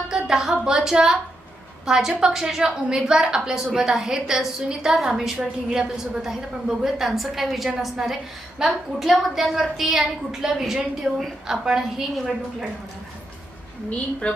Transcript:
10 ब च्या भाजप पक्षाच्या उमेदवार आपल्यासोबत आहेत, सुनीता रामेश्वर ठेंगडे आपल्यासोबत आहेत. आपण बघूया त्यांचं काय विजन असणार आहे. मॅम, कुठल्या मुद्द्यांवरती आणि कुठलं विजन ठेवून आपण ही निवडणूक लढवणार आहात? मी.